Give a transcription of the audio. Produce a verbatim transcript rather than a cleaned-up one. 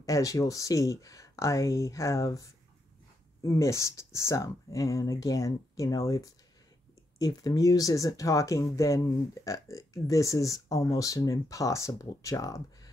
As you'll see, I have missed some. And again, you know, if if the muse isn't talking, then uh, this is almost an impossible job.